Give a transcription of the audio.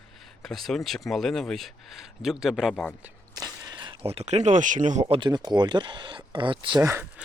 Красунчик малиновий Дюк де Брабант. От, окрім того, що в нього один колір, це.